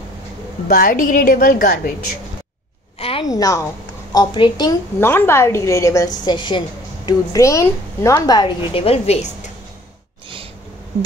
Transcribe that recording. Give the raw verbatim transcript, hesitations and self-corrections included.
Biodegradable garbage. And now operating non-biodegradable session to drain non-biodegradable waste.